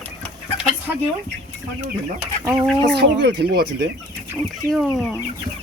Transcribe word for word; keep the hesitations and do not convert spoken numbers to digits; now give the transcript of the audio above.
한 사 개월? 사 개월 됐나? 어. 한 사, 오 개월 된 것 같은데? 어, 귀여워.